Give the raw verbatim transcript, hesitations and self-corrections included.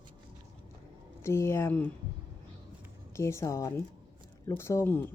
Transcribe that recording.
เตรียม เกสร ลูกส้ม